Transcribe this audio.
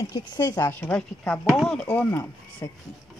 O que que vocês acham? Vai ficar bom ou não isso aqui?